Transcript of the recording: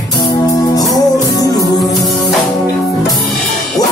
Hole in the world.